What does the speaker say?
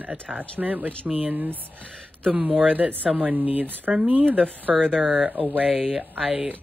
Attachment, which means the more that someone needs from me, the further away I